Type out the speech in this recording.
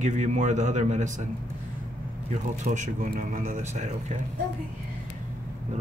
Give you more of the other medicine. Your whole toe should go numb on the other side, okay? Okay.